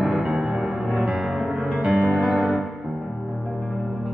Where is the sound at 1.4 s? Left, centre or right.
Centre.